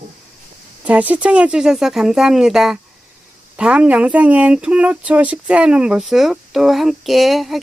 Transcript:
자, 시청해주셔서 감사합니다. 다음 영상엔 풍로초 식재하는 모습 또 함께